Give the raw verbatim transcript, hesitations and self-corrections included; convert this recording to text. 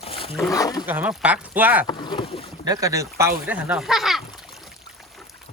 อืมก็หามาปักว่า เดี๋ยวกระดึกเป่าอีกได้อหั่นเนาะ